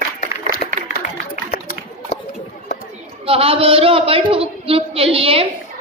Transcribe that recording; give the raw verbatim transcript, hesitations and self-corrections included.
तो अब Robert Hooke group के लिए।